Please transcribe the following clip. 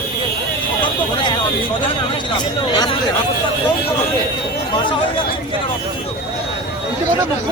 সতর্ক করেছিলাম, আমি সজাগ করেছিলাম, ব্যবস্থা গ্রহণ করুন। বাসা হয়ে যাচ্ছে। ইতিমধ্যে।